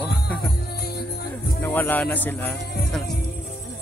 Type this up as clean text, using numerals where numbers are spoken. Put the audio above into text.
Nawala na sila.